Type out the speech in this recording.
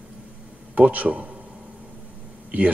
Po co?